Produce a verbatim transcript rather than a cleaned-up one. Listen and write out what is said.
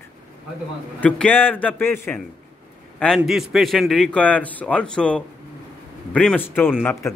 To care the patient, and this patient requires also brimstone after.